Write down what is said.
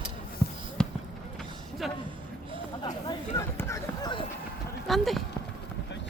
안 돼.